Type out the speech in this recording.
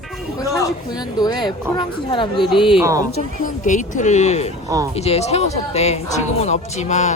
1939년도에 프랑스 사람들이 엄청 큰 게이트를 이제 세웠었대. 지금은 없지만.